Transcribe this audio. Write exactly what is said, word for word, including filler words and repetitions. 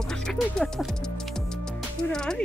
おかしくないか。ほら、ある。